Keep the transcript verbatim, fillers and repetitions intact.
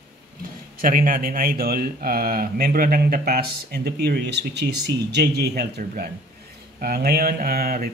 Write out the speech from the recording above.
Isa rin natin idol, uh, member ng The Fast and the Furious, which is si J J Helterbrand. Uh, ngayon, uh,